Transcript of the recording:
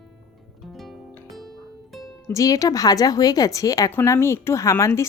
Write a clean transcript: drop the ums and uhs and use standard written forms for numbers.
জিরেটা ভাজা হয়ে গেছে, এখন আমি একটু হামানদিস্তায়।